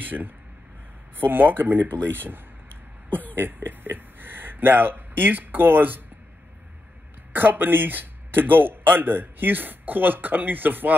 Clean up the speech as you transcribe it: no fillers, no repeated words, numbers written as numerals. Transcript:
For market manipulation. Now, he's caused companies to go under. He's caused companies to fall.